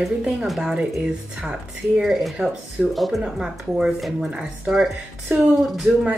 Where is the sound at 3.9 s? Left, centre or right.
Centre.